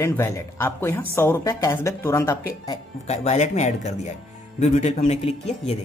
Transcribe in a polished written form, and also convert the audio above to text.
Wallet, आपको यहाँ 100 रुपया कैशबैक तुरंत आपके वैलेट में ऐड कर दिया है। व्यू डिटेल पे हमने क्लिक किया, ये देखिए।